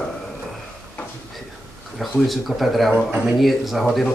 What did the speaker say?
Рахується КП «Древо», а мені за годину.